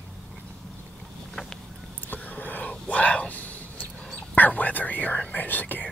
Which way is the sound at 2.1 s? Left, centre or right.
Left.